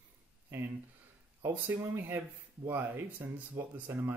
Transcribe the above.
And obviously when we have waves, and this is what this animation